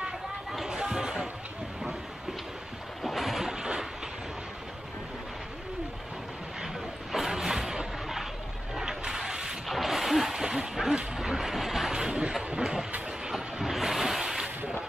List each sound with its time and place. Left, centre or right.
0.0 s a sound: centre
0.7 s a sound: centre
3.0 s boat: centre
3.4 s boat: centre
6.6 s vehicle: centre
8.7 s a sound: centre
9.7 s bow-wow: centre
12.4 s train: centre
13.3 s boat: centre